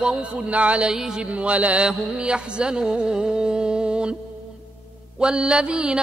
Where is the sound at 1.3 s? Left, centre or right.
Right.